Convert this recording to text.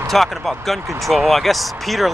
Talking about gun control, I guess Peter